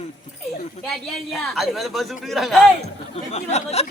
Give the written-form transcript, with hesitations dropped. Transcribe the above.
கேட்டியா இல்லையா? அது மேல பஸ் விட்டுக்கிறாங்க. ஏய், நெத்தி மேல பஸ்.